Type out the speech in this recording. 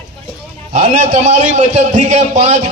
અને તમારી બચતથી કે 5.